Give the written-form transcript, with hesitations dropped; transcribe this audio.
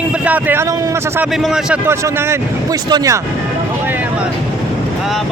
Dati, anong masasabi mo nga sa sitwasyon na ngayon, pwesto niya? Okay naman.